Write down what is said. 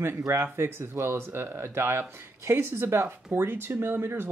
And graphics as well as a dial. Case is about 42 millimeters.